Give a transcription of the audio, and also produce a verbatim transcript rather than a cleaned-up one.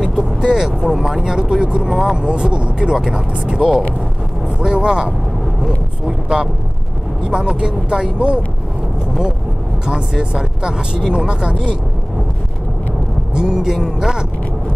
にとってこのマニュアルという車はものすごく受けるわけなんですけど、これはもうそういった今の現代のこの完成された走りの中に人間が。